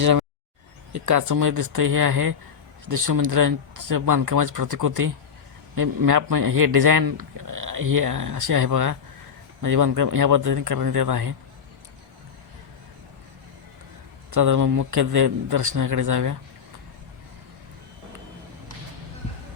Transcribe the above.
एक काचमध्ये दिसतंय, हे आहे सिद्धेश्वर मंदिरांच्या बांधकामाची प्रतिकृती. हे मॅप, हे डिझाईन हे अशी आहे बघा. म्हणजे बांधकाम ह्या पद्धतीने करण्यात येत आहे. चला तर मग मुख्य दर्शनाकडे जाऊया.